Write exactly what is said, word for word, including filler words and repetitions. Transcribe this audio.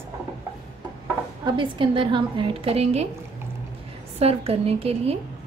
अब इसके अंदर हम ऐड करेंगे सर्व करने के लिए।